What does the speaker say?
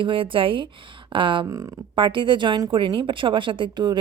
হয়ে যাই। পার্টিতে জয়েন করিনি, বাট সবার সাথে একটু।